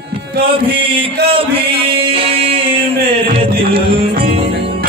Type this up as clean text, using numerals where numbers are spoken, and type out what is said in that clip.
कभी कभी मेरे दिल में।